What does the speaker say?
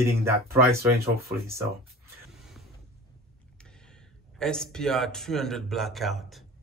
Hitting that price range, hopefully. So SPR 300 Blackout.